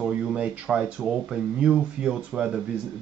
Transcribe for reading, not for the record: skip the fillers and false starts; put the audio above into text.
Or you may try to open new fields where the